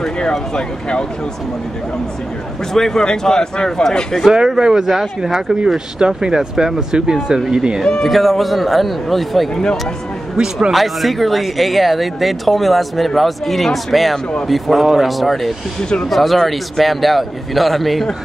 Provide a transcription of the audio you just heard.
Here, I was like, okay, I'll kill somebody to come see her. We're just waiting for a photographer to take a picture. So everybody was asking, how come you were stuffing that Spam musubi instead of eating it? Because I didn't really feel like. You know, we sprung. I secretly ate, yeah, they told me last minute, but I was eating Spam before the party started. So I was already spammed out, if you know what I mean.